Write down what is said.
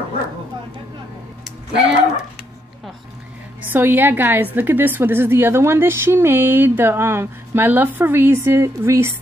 And so yeah, guys, look at this one. This is the other one that she made. The My Love for Reese.